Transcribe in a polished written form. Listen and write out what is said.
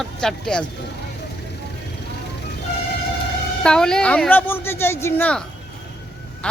4টে আসবো। তাহলে আমরা বলতে চাইছি না।